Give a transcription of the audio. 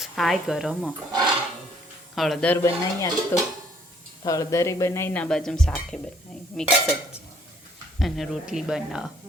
હાય ગરમ. હળદર બનાવી આજ તો, હળદરે બનાવી ના બાજુ શાકે બનાવી, મિક્સ જ, અને રોટલી બનાવ.